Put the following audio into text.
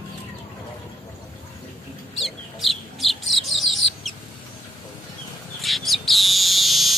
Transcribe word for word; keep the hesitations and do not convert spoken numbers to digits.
(no speech)